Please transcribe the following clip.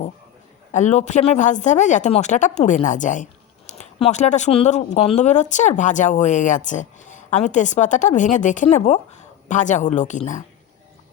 আর লো ফ্লেমে ভাজতে হবে যাতে মশলাটা পুড়ে না যায়। মশলাটা সুন্দর গন্ধ বেরোচ্ছে আর ভাজাও হয়ে গেছে। আমি তেজপাতাটা ভেঙে দেখে নেব ভাজা হলো কি না।